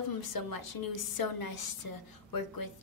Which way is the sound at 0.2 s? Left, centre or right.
Left.